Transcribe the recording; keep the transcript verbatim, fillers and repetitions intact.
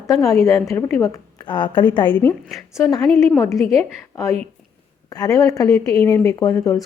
ಆಗಿದೆ ಅಂತ ಹೇಳ್ಬಿಟ್ಟು ಇವಾಗ ಕಲಿತಾ ಇದ್ದೀನಿ. ಸೊ ನಾನಿಲ್ಲಿ ಮೊದಲಿಗೆ ಅರೆ ವರ್ಕ್ ಕಲಿಯೋಕ್ಕೆ ಏನೇನು ಬೇಕು ಅಂತ ತೋರಿಸ್.